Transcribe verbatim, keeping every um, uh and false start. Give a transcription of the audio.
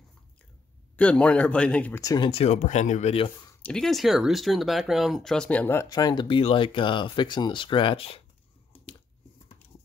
Good morning, everybody. Thank you for tuning into a brand new video. If you guys hear a rooster in the background, trust me, I'm not trying to be like uh, fixing the scratch.